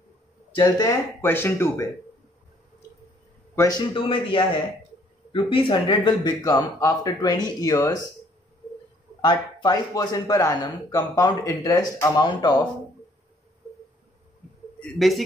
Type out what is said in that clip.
चलते हैं क्वेश्चन 2 पे। क्वेश्चन 2 में दिया है ₹100 will become after 20 years at 5% per annum compound interest amount of, basically।